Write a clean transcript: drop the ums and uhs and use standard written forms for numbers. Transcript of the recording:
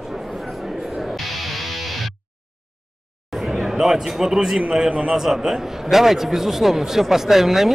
Давайте водрузим, наверное, назад, да? Давайте, безусловно, все поставим на место.